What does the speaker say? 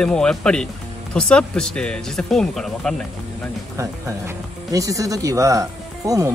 でもやっぱりトスアップして実際フォームから分かんないのって何が。はいはいはい。練習するときはフォームを。